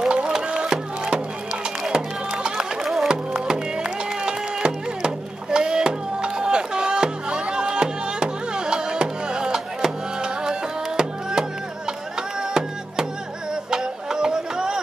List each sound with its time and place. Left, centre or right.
0.0 s music: centre